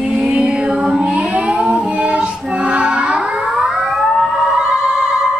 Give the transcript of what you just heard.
Ты умеешь так.